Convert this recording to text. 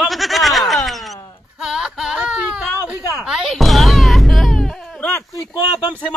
बम का। अरे तुई का हुईगा? आई गो। उरा तुई को बम से।